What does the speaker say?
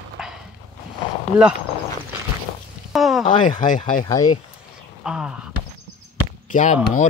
ल। हाय हाय हाय हाय, क्या मोर।